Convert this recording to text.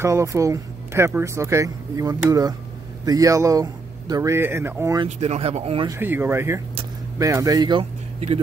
Colorful peppers, okay? You want to do the yellow, the red, and the orange. They don't have an orange. Here you go right here. Bam, there you go. You can do